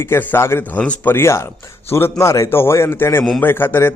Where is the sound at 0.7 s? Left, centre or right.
Centre.